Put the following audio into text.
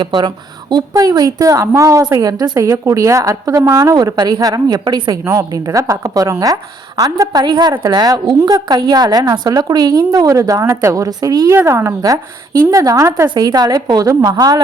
போகிறோம். உப்பை வைத்து அமாவாசை என்று செய்யக்கூடிய அற்புதமான ஒரு பரிகாரம் எப்படி செய்யணும் அப்படின்றத பார்க்க போகிறோங்க. அந்த பரிகாரத்தில் உங்கள் கையால் நான் சொல்லக்கூடிய இந்த ஒரு தானத்தை, ஒரு சிறிய தானம்ங்க, இந்த தானத்தை செய்தாலே போதும்.